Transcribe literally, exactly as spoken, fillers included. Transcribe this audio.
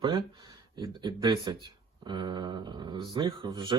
І і десять е, з них вже.